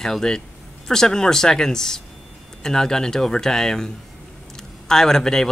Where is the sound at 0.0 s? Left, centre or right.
Centre.